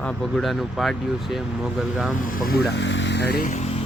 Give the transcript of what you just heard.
આ ભગુડાનું પાટિયું છે, મોગલ ગામ ભગુડા. રેડી.